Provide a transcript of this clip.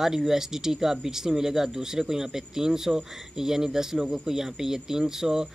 USDT का BTC मिलेगा, दूसरे को यहाँ पे 300, यानी 10 लोगों को यहाँ पे ये 300।